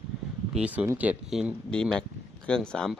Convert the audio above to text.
ปี 07 D-Max เครื่อง